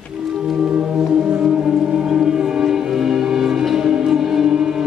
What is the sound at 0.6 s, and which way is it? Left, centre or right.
Music, right.